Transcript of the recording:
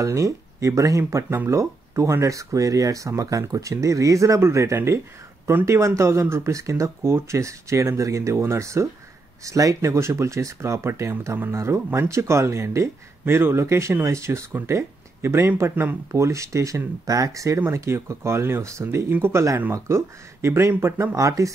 Colony ఇబ్రహీంపట్నంలో 200 square yards అమ్మకానికి వచ్చింది. Reasonable rate అండి. 21,000 రూపీస్ కింద కోట్ చేయడం జరిగింది owners. Slight negotiable చేసి ప్రాపర్టీ అమ్ముతామన్నారు. మంచి కాలనీ అండి. మీరు లొకేషన్ వైజ్ చూసుకుంటే Ibrahimpatnam police station back side మనకి యొక్క కాలనీ వస్తుంది. ఇంకొక land mark Ibrahimpatnam RTC.